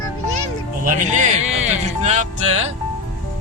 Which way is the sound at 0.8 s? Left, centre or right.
Right.